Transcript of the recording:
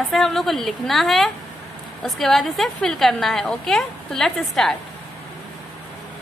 ऐसे हम लोग को लिखना है, उसके बाद इसे फिल करना है। ओके, तो let's start.